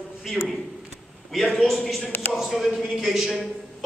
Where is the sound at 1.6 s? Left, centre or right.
Centre.